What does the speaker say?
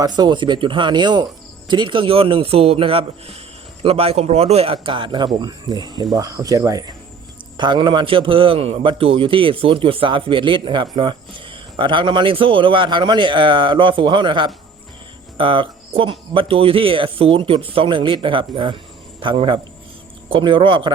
โซ่ 11.5 นิ้ว ชนิดเครื่องยนต์1สูบนะครับ ระบายความร้อนด้วยอากาศนะครับผมนี่เห็นบ่เขาเขียนไว้ ถังน้ำมันเชื้อเพลิงบรรจุอยู่ที่ 0.31 ลิตรนะครับเนาะ ถังน้ำมันเลี้ยงโซ่หรือว่าถังน้ำมันเนี่ยรอสู่เฮานะครับ ความบรรจุอยู่ที่ 0.21 ลิตรนะครับนะถังนะครับ ความเร็วรอบขนาด